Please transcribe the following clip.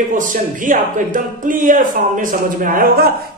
Question भी आपको एकदम क्लियर फॉर्म में समझ में आया होगा।